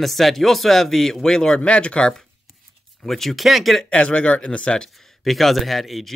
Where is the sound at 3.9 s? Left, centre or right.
Left.